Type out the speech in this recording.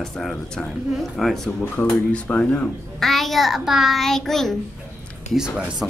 Out of the time. All right, so what color do you spy now? I buy green. He spies something.